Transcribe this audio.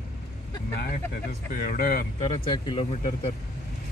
नाही, त्याच एवढं अंतरच आहे किलोमीटर तर.